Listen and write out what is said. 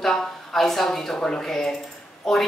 Ha esaudito quello che ho.